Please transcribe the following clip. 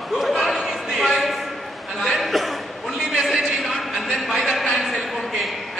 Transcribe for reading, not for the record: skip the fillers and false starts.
Calling is this, and then only message he not, and then by that time cell phone came.